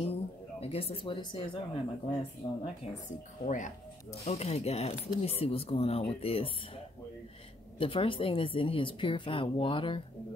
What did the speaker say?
I guess that's what it says. I don't have my glasses on. I can't see crap. Okay, guys, let me see what's going on with this. The first thing that's in here is purified water.